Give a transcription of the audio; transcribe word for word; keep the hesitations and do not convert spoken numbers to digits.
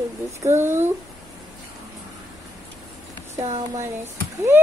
Let's go. Someone is.